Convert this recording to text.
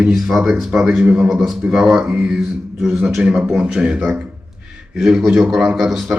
Spadek, żeby wam woda spływała i duże znaczenie ma połączenie, tak? Jeżeli chodzi o kolanka, to staram